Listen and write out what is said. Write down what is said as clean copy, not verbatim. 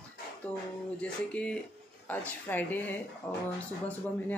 तो जैसे कि आज फ्राइडे है और सुबह सुबह मैंने।